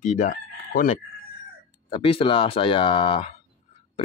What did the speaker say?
tidak connect. Tapi setelah saya